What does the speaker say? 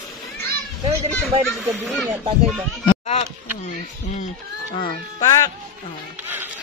Pero diri sa bahay gabi niya, tagay ba? Pak. Pak.